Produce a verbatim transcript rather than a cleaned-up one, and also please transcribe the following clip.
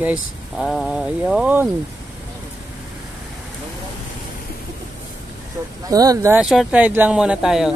Guys, ah, yun. So, short ride lang muna tayo.